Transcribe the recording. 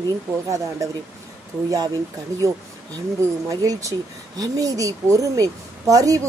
வீண் போகாத ஆண்டவரே. தூயாவின் கனியோ அன்பு, மகிழ்ச்சி, அமைதி, பொறுமை, பரிவு.